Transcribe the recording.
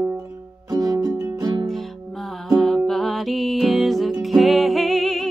My body is a cave.